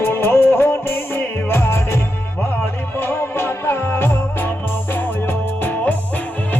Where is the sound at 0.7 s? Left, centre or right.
Left.